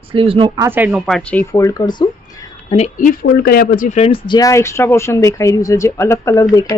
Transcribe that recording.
સ્લીવ્સનો આ સાઈડનો પાર્ટ છે એ ફોલ્ડ કરશું અને એ ફોલ્ડ કર્યા પછી ફ્રેન્ડ્સ, જે આ એક્સ્ટ્રા પોર્શન દેખાઈ રહ્યું છે, જે અલગ કલર દેખાઈ